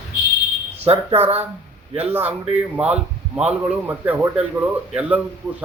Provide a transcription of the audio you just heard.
ಸರ್ಕಾರ ಎಲ್ಲ ಅಂಗಡಿ, ಮಾಲ್ಗಳು ಮತ್ತು ಹೋಟೆಲ್ಗಳು ಎಲ್ಲದಕ್ಕೂ.